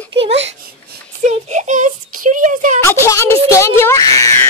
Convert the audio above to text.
Grandma said, ask Cutie has to I can't understand you.